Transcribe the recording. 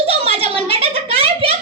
तो माझ्या मनगटाचा काय उपयोग?